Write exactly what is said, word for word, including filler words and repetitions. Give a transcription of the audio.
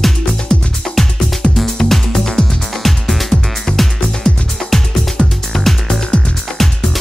(no speech)